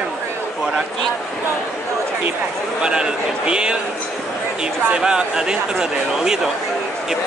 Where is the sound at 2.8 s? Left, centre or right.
Centre.